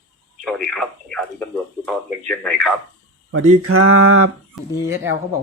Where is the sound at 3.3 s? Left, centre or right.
Right.